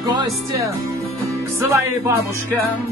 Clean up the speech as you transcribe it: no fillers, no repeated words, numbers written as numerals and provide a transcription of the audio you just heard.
Гости к своей бабушке.